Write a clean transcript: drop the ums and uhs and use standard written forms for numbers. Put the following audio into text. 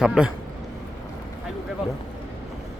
ครับเด้อ ถ่ายรูปได้บ่ เดี๋ยว